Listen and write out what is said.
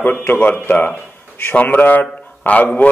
স্থাপত্যকর্তা। সম্রাট আকবর।